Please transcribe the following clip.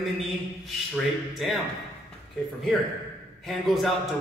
The knee straight down. Okay, from here, hand goes out.